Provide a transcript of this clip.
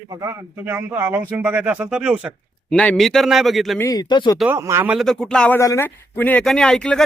बघा आणि तुम्ही आमचं अनाउन्सिंग बघायचं असेल तर येऊ शकता. नाही, मी तर नाही बघितलं, मी इथंच होतो. मग आम्हाला तर कुठला आवाज आला नाही. कुणी एकाने ऐकलं का?